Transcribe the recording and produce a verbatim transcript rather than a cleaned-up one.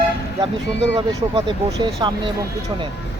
যে আপনি সুন্দরভাবে সোফাতে বসে সামনে এবং পিছনে।